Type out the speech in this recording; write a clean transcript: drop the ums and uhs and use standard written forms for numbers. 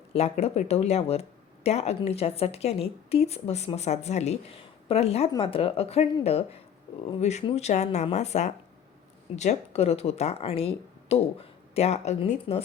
लाकडं पेटवल्यावर त्या अग्नीच्या चटक्याने तीच भस्मसात झाली. प्रल्हाद मात्र अखंड विष्णूच्या नामाचा जप करत होता आणि तो त्या अग्नीतनं.